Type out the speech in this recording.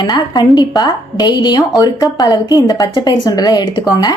கண்டிப்பா டெய்லியும் ஒரு கப் அளவுக்கு இந்த பச்சை பயிறு சுண்டலை எடுத்துக்கோங்க.